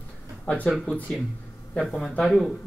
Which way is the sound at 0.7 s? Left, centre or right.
Centre.